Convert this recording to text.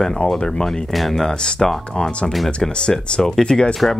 Spend all of their money and stock on something that's going to sit. So if you guys grab